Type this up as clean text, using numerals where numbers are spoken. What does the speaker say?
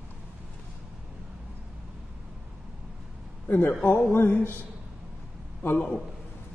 And they're always alone.